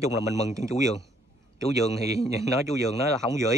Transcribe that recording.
Chung là mình mừng cho chủ vườn. Chủ vườn thì nói chủ vườn nói là không vừa ý.